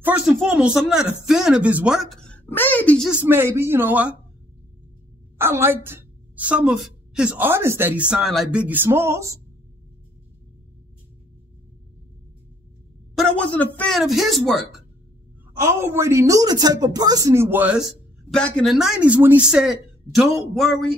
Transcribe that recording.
First and foremost, I'm not a fan of his work. Maybe, just maybe, you know, I liked some of his artists that he signed, like Biggie Smalls. But I wasn't a fan of his work. I already knew the type of person he was back in the 90s when he said, "Don't worry.